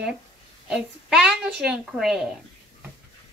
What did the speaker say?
It's vanishing cream.